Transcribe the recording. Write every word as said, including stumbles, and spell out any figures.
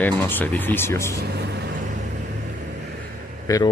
Edificios. Pero